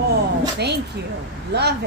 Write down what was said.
Thank you. Love it.